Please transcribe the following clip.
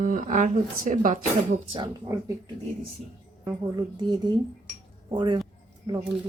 আর হচ্ছে বাদশাভোগ চাল অল্প একটু দিয়ে দিছি, হলুদ দিয়ে দিই, পরে লবণ।